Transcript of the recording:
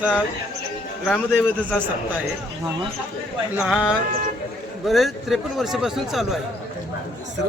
ग्रामदैवताचा सप्ताह आहे आणि हा बरेच 53 वर्षापासून चालू आहे. सर्व.